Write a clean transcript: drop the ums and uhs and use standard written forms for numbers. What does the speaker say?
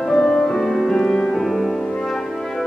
(no speech)